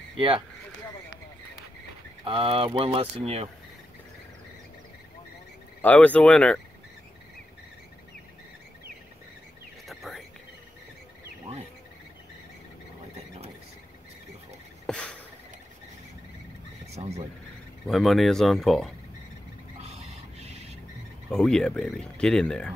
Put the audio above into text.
Yeah. One less than you. I was the winner. Hit the brake. Why? I like that noise. It's beautiful. It sounds like... My money is on Paul. Oh, shit. Oh yeah, baby. Get in there.